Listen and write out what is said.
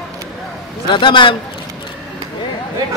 Shraddha ma'am.